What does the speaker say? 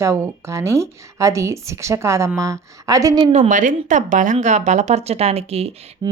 కానీ అది శిక్ష కాదమ్మా. అది నిన్ను మరింత బలంగా బలపరచటానికి.